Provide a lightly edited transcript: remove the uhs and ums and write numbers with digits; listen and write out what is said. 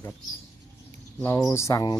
ครับ เราสั่ง